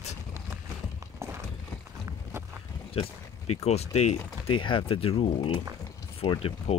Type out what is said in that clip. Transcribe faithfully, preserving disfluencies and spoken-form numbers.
Just because they they have that rule for the.